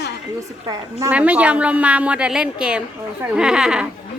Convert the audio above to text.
อายุ18 มันไม่ยอมลงมามัวแต่เล่นเกม เออใส่หูนะ